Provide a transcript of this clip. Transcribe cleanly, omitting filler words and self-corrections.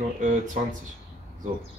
20. So.